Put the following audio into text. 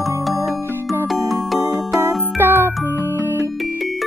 I will never let that stop me.